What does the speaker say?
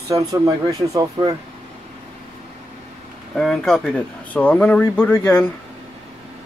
Samsung migration software and copied it. So I'm going to reboot again.